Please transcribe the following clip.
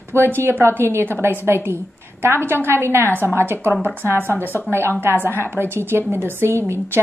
ធ្វើជាប្រធានាធិបតីស្ដីទី។ កាលពីចុងខែមីនា សមាជិកក្រុមប្រឹក្សាសន្តិសុខនៃអង្គការសហប្រជាជាតិមានរុស្ស៊ី មានចិន។